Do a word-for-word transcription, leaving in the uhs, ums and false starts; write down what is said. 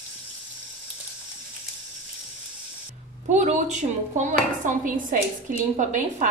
Por último, como eles são pincéis que limpa bem fácil,